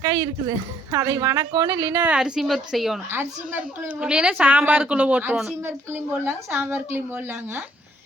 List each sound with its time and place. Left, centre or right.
0.0 s speech: right
0.9 s speech: right
2.0 s a woman's voice: centre
3.1 s a woman's voice: right
4.0 s a woman's voice: centre
5.6 s a woman's voice: right